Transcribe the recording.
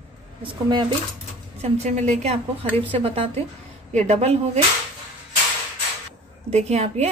इसको मैं अभी चमचे में लेके आपको करीब से बताती हूँ। ये डबल हो गई, देखिए आप, ये।